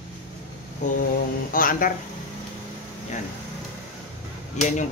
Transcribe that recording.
Kung, oh, andar. Yan. Yan yung